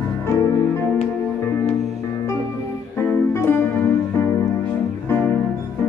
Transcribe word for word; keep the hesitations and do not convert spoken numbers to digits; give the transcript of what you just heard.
(no speech)